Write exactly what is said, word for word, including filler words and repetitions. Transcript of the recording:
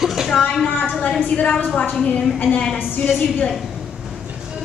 Trying not to let him see that I was watching him, and then as soon as he would be like,